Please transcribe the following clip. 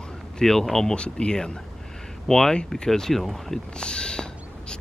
till almost at the end. Why? Because, you know, it's